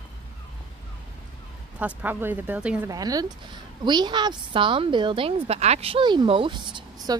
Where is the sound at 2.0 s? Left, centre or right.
Centre.